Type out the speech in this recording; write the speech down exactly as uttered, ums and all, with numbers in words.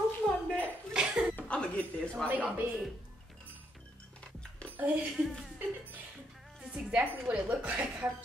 My neck. I'm gonna get this. Right. Make it big. It's exactly what it looked like.